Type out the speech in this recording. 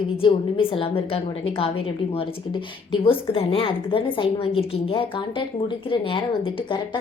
விஜய் ஒன்றுமே சொல்லாமல் இருக்காங்க. உடனே காவேரி எப்படி முறைச்சிக்கிட்டு, டிவோர்ஸ்க்கு தானே, அதுக்கு தானே சைன் வாங்கியிருக்கீங்க, கான்ட்ராக்ட் முடிக்கிற நேரம் வந்துட்டு கரெக்டாக.